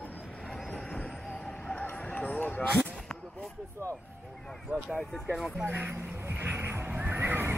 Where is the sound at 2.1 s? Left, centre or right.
Left.